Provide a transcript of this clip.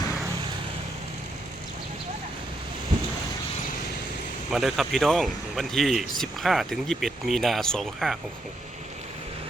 มาเด้อครับพี่น้องวันที่ 15 ถึง 21 มีนา 2566